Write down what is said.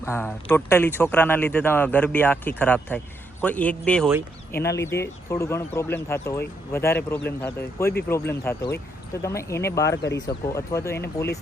હા, ટોટલી છોકરાના લીધે તો ગરબી આખી ખરાબ થાય. કોઈ એક બે હોય એના લીધે થોડું ઘણું પ્રોબ્લેમ થતો હોય, વધારે પ્રોબ્લેમ થતો હોય, કોઈ બી પ્રોબ્લેમ થતો હોય તો તમે એને બહાર કરી શકો અથવા તો એને પોલીસ.